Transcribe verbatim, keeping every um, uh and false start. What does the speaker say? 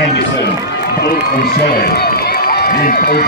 Anderson, both from Chile. In third.